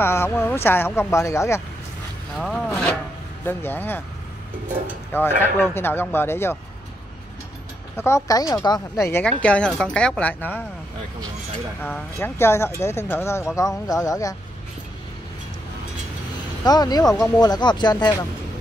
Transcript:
Không có xài không cong bờ thì gỡ ra. Đó, đơn giản ha. Rồi cắt luôn, khi nào cong bờ để vô. Nó có ốc cấy rồi con, này gắn chơi thôi, con cái ốc lại nó. Đây, không còn cấy đây. Gắn chơi thôi để thân thượng thôi, bà con không gỡ ra. Đó, nếu mà con mua là có hộp trên theo rồi.